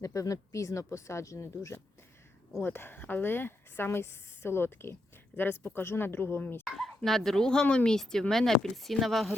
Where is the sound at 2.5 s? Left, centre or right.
Left.